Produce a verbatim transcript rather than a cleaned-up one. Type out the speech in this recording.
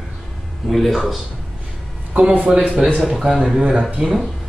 Muy lejos. ¿Cómo fue la experiencia de tocar en el Vive Latino?